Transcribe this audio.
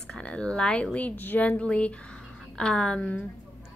Kind of lightly, gently.